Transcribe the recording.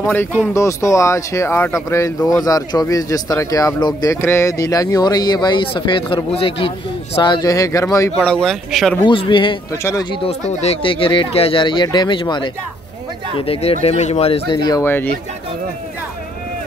वालेकुम दोस्तों, आज है 8 अप्रैल 2024। जिस तरह के आप लोग देख रहे हैं नीलामी हो रही है भाई सफ़ेद खरबूजे की, साथ जो है गर्मा भी पड़ा हुआ है, शरबूज भी है। तो चलो जी दोस्तों देखते हैं कि रेट क्या जा रही है। डैमेज माल है ये, देखिए डैमेज माल इसने लिया हुआ है जी।